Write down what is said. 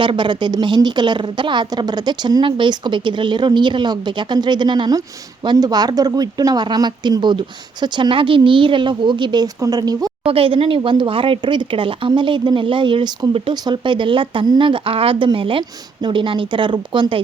ಬರುತ್ತೆ, ಇದು ಮೆಹಂದಿ ಕಲರ್ ಇರುತ್ತಲ್ಲ ಆ ಥರ ಬರುತ್ತೆ. ಚೆನ್ನಾಗಿ ಬೇಯಿಸ್ಕೋಬೇಕು, ಇದರಲ್ಲಿರೋ ನೀರೆಲ್ಲ ಹೋಗ್ಬೇಕು. ಯಾಕಂದರೆ ಇದನ್ನು ನಾನು ಒಂದು ವಾರದವರೆಗೂ ಇಟ್ಟು ನಾವು ಆರಾಮಾಗಿ ತಿನ್ಬೋದು. ಸೊ ಚೆನ್ನಾಗಿ ನೀರೆಲ್ಲ ಹೋಗಿ ಬೇಯಿಸ್ಕೊಂಡ್ರೆ ನೀವು ಅವಾಗ ಇದನ್ನು ನೀವು ಒಂದು ವಾರ ಇಟ್ಟರು ಇದು ಕೆಡಲ್ಲ. ಆಮೇಲೆ ಇದನ್ನೆಲ್ಲ ಇಳಿಸ್ಕೊಂಡ್ಬಿಟ್ಟು ಸ್ವಲ್ಪ ಇದೆಲ್ಲ ತಣ್ಣಗೆ ಆದಮೇಲೆ ನೋಡಿ ನಾನು ಈ ಥರ ರುಬ್ಕೊತಾ.